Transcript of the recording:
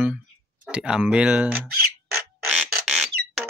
Diambil.